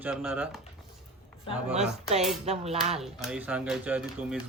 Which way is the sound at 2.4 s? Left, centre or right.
Right.